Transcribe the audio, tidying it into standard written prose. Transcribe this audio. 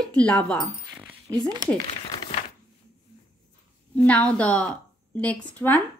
Lava, isn't it? Now the next one.